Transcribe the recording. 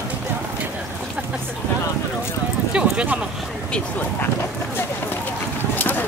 就我觉得他们变数很大。